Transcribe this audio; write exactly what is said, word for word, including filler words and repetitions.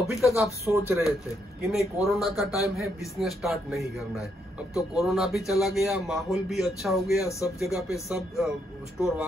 अभी तक आप सोच रहे थे कि नहीं कोरोना का टाइम है, बिजनेस स्टार्ट नहीं करना है। अब तो कोरोना भी चला गया, माहौल भी अच्छा हो गया, सब जगह पे सब स्टोर।